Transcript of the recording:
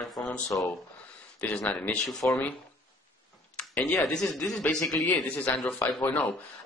Phone, so this is not an issue for me. And yeah, this is basically it. This is Android 5.0.